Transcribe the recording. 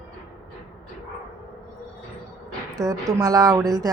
तर तुम्हाला आवडेल त्या.